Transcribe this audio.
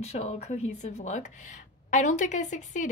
Cohesive look. I don't think I succeeded.